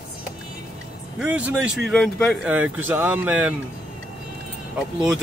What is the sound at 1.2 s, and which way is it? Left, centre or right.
Speech, centre.